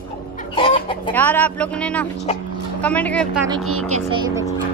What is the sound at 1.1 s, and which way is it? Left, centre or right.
Speech, centre.